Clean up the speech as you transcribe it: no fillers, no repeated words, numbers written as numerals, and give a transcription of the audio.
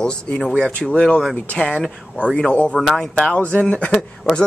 You know, we have too little, maybe 10, or, you know, over 9,000 or something.